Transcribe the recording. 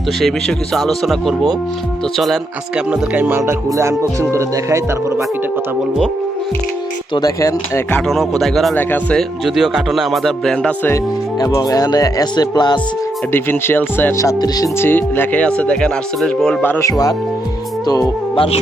তো সেই বিষয়ে কিছু আলোচনা করব। তো চলেন আজকে আপনাদেরকে আমি মালটা খুলে আনবক্সিং করে দেখাই, তারপর বাকিটা কথা বলবো। তো দেখেন কার্টনও খোদাই করা লেখা আছে, যদিও কার্টনে আমাদের ব্র্যান্ড আছে এবং এখানে SA plus differential set 37 ইঞ্চি লেখাই আছে। দেখেন 48 ভোল্ট 1200 ওয়াট। তো 1200।